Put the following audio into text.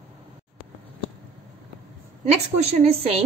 Next question is saying,